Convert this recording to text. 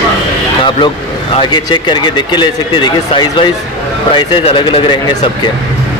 आप लोग आगे चेक करके देख के ले सकते हैं। देखिए size wise prices अलग अलग रहेंगे सबके।